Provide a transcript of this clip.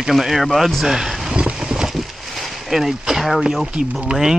In the earbuds and a karaoke bling.